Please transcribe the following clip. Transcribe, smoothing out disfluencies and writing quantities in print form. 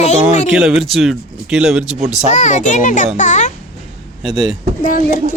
கீழே விரிச்சு போட்டு சாப்பிட உட்காருவோம்ல அந்த இது.